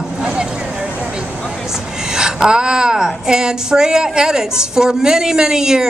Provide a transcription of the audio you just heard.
And Freya edits for many, many years.